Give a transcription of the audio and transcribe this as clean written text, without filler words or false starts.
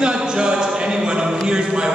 Not judge anyone who hears my